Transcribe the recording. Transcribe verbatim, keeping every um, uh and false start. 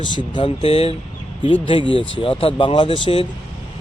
সিদ্ধান্তের বিরুদ্ধে গিয়েছে, অর্থাৎ বাংলাদেশের।